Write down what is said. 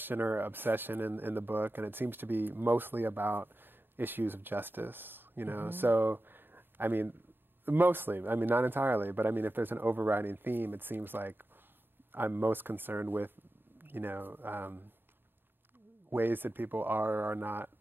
Or obsession in the book, and it seems to be mostly about issues of justice, you know. So, I mean, mostly, I mean, not entirely, but I mean, if there's an overriding theme, it seems like I'm most concerned with, you know, ways that people are or are not